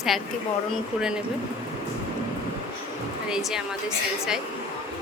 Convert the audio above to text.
স্যারকে বরণ করে নেবে। আর এই যে আমাদের সেন্সাই।